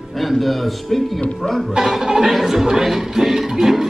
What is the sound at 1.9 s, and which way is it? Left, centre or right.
Speech, centre.